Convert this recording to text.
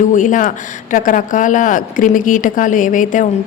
ఇలా రకరకాల క్రిమికీటకాలు ఏవైతే